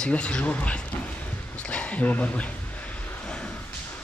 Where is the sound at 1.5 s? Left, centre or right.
Left.